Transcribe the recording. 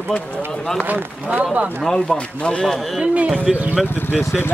Nalbant, Nalbant. Şimdi melted desek.